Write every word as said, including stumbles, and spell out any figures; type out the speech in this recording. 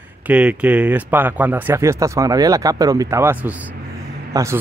Que, que es para cuando hacía fiestas Juan Gabriel acá, pero invitaba a sus, a sus.